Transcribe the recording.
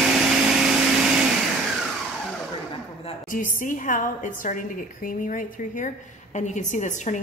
Do you see how it's starting to get creamy right through here? And you can see that's turning.